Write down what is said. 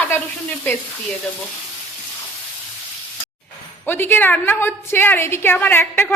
আদা রসুনের পেস্ট দিয়ে দেবো। ওদিকে রান্না হচ্ছে আর এদিকে আমার একটা।